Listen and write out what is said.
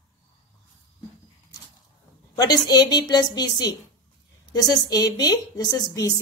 What is AB plus BC? This is AB, this is BC.